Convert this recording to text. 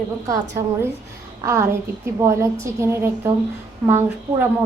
এবং কাঁচামরিচ। আর এদিক দিয়ে ব্রয়লার চিকেনের একদম মাংস পুরা।